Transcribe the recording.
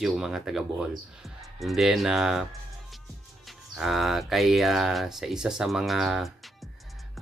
You, mga taga Bohol. And then kay sa isa sa mga